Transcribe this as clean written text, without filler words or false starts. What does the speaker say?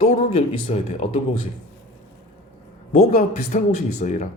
떠오르는 게 있어야 돼. 어떤 공식? 뭔가 비슷한 공식이 있어, 얘랑.